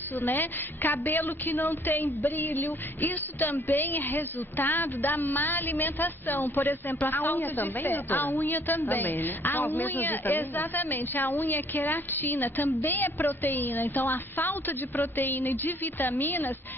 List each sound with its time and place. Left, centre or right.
0.2 s a woman's voice: left